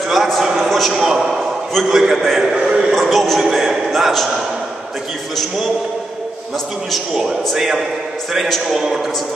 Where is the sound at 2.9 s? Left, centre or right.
Centre.